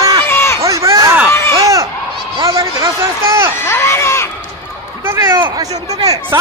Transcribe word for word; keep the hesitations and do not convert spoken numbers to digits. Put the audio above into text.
おい、今や。そう、ガード上げて、ラストラスト。見とけよ、足を見とけ。さ。